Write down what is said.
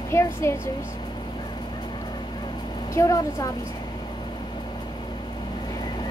Pair of scissors. Killed all the zombies.